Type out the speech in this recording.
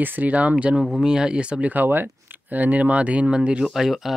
श्री राम जन्मभूमि है, ये सब लिखा हुआ है। निर्माणाधीन मंदिर जो।